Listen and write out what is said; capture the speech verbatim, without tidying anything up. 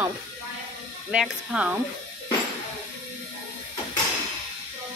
Wax pump.